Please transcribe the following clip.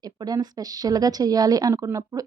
ఎప్పుడైనా స్పెషల్గా చేయాలి అనుకున్నప్పుడు.